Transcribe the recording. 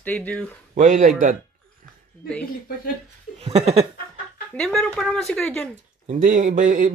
They do. Why you like that? They. Hindi, meron pa naman si Kuya dyan. Hindi, yung iba.